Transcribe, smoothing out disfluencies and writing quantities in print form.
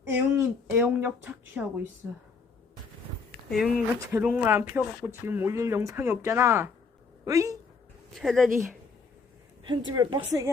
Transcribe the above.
애용력 착취하고 있어. 애용이가 재롱을 안 피워갖고 지금 올릴 영상이 없잖아. 으이! 차라리 편집을 빡세게.